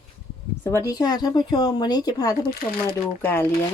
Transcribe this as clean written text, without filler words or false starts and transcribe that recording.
สวัสดีค่ะท่านผู้ชมวันนี้จะพาท่านผู้ชมมาดูการเลี้ยง